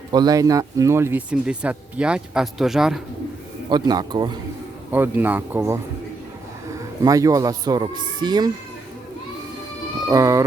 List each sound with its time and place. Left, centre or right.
0.1 s speech: centre
3.7 s speech: centre
7.0 s speech: centre
10.1 s speech: centre